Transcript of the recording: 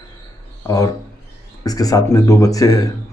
और इसके साथ में दो बच्चे।